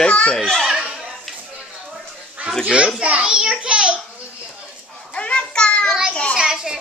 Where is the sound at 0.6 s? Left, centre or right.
Centre.